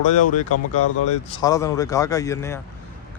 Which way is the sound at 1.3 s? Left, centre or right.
Centre.